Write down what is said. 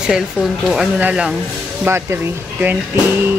Cellphone ko, ano na lang, battery, 20.